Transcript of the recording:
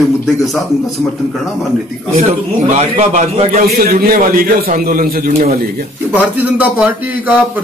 मुद्दे के साथ उनका समर्थन करना हमारा नैतिक काम है। तो भाजपा क्या उससे जुड़ने वाली है क्या, उस आंदोलन से जुड़ने वाली है क्या? ये भारतीय जनता पार्टी का।